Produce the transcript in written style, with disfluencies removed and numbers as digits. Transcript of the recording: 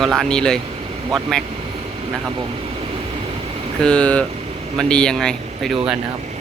ก็ร้านนี้เลย วอตแม็ก นะครับผม คือมันดียังไงไปดูกันนะครับ